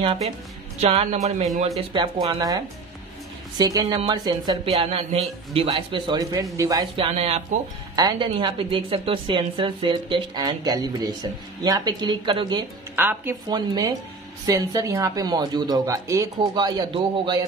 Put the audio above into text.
यहाँ पे 4 number manual test पे आपको आना है, second number sensor पे आना, नहीं डिवाइस पे, sorry friend, device पे आना है आपको। एंड then यहाँ पे देख सकते हो sensor self test and calibration, यहाँ पे क्लिक करोगे आपके फोन में सेंसर यहाँ पे मौजूद होगा, एक होगा या दो होगा या।